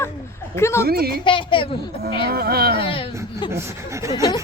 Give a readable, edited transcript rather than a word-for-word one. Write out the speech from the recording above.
근이?